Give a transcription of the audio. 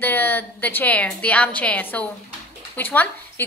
The chair, the armchair. So which one?